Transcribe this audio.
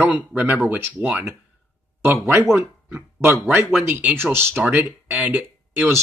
Don't remember which one, but right when the intro started and it was